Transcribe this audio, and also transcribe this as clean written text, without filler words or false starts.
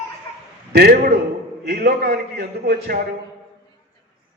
దేవుడు ఈ లోకానికి ఎందుకు వచ్చారు?